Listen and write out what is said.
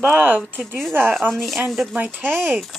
Love to do that on the end of my tags.